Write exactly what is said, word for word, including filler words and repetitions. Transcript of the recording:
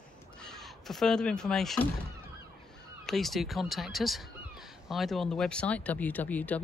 For further information, please do contact us either on the website w w w.